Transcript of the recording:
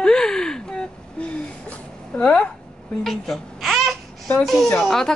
あ、何がいいか。楽しいじゃん。あ、